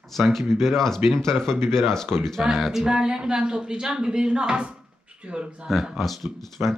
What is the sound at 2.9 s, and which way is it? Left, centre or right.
Speech, right.